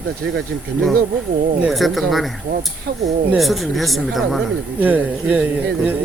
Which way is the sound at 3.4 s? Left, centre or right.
Centre.